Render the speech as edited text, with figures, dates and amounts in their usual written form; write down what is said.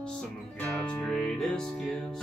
Some of God's greatest gifts.